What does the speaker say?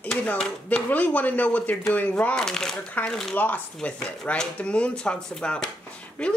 You know, they really want to know what they're doing wrong, but they're kind of lost with it, right? The moon talks about really